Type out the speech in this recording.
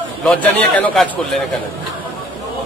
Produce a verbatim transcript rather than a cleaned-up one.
লজ্জা নিয়ে কেন কাজ করলেন এখানে?